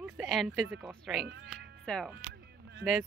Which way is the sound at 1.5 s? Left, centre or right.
Centre.